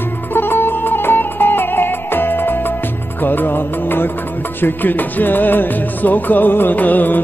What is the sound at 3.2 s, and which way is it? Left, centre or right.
Music of bollywood, left.